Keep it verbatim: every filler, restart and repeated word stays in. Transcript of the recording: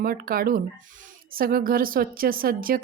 काढून सगळं घर स्वच्छ सज्ज.